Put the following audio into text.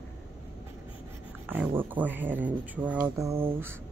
I will go ahead and draw those.